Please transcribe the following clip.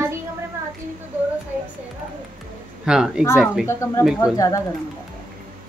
कमरे में आती भी तो दोनों साइड से है ना। हाँ एग्जैक्टली, उनका कमरा बहुत ज़्यादा गर्म हो जाता है।